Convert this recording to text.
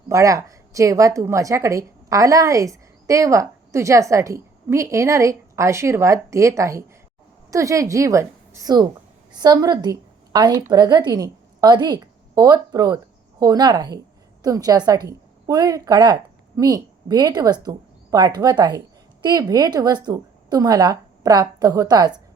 बाळा, जेव्हा तू माझ्याकडे आला आहेस तेव्हा तुझ्यासाठी मी येणारे आशीर्वाद देत आहे. तुझे जीवन सुख, समृद्धी आणि प्रगतीने अधिक ओतप्रोत होणार आहे. तुमच्यासाठी पुढील काळात मी भेटवस्तू पाठवत आहे. ती भेटवस्तू तुम्हाला प्राप्त होताच.